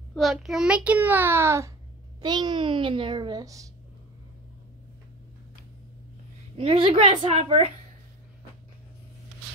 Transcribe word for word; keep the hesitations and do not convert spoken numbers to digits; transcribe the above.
Look, you're making the thing nervous. And there's a grasshopper.